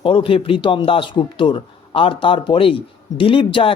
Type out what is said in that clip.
ওরফে প্রীতম দাশগুপ্তর। আর তারপরেই দিলীপ যা।